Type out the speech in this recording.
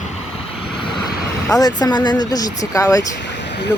Але це мене не дуже цікавить.